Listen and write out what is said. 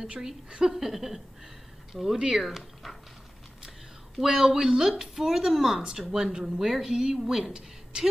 The tree? Oh dear. Well, we looked for the monster, wondering where he went, till